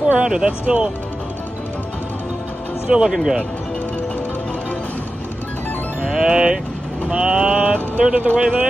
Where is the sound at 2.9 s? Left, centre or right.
Centre.